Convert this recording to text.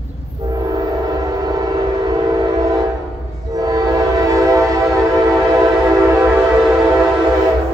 (no speech)